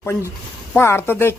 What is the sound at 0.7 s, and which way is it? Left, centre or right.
Speech, left.